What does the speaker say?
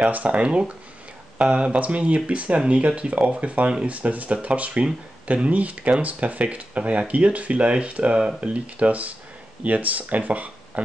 Erster Eindruck. Was mir hier bisher negativ aufgefallen ist, das ist der Touchscreen, der nicht ganz perfekt reagiert. Vielleicht liegt das jetzt einfach